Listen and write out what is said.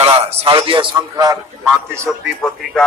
শারদীয় সংখ্যার মাতৃশক্তি পত্রিকা।